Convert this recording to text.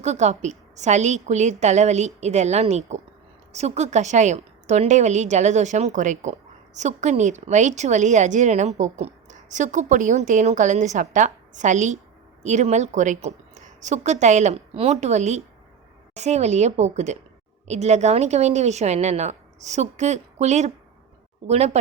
சுக்கு காப்பி சளி, குளிர், தலைவலி இதெல்லாம் நீக்கும். சுக்கு கஷாயம் தொண்டை வலி, ஜலதோஷம் குறைக்கும். சுக்கு நீர் வயிற்று வலி, அஜீரணம் போக்கும். சுக்கு பொடியும் தேனும் கலந்து சாப்பிட்டா சளி, இருமல் குறைக்கும். சுக்கு தைலம் மூட்டு வலி, தசை வலியை போக்குது. இதில் கவனிக்க வேண்டிய விஷயம் என்னென்னா, சுக்கு குளிர்.